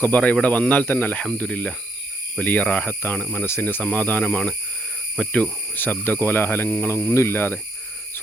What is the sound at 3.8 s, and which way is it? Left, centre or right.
Speech, left.